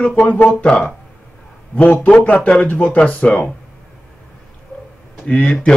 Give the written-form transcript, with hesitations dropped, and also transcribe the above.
Clicou em votar, voltou para a tela de votação e tem